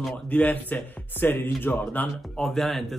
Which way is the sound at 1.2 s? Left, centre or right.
Left.